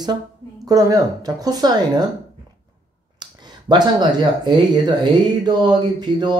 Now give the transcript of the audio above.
있어? 네. 그러면 자, 코사인은 마찬가지야. A, 얘들아, A 더하기 B.